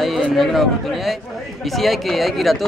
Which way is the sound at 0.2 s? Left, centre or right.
Centre.